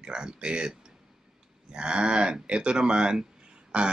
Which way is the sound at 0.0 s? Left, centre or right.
Right.